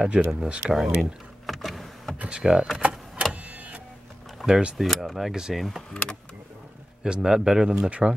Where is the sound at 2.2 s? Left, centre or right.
Centre.